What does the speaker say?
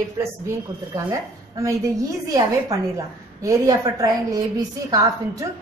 Plus பின்னு கொடுத்துருக்காங்க. நம்ம இதை ஈஸியாகவே பண்ணிடலாம். Area of triangle ABC half into